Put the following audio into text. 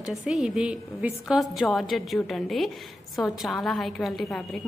వచ్చేసి ఇది viscose georgette jute అండి. సో చాలా high quality fabric.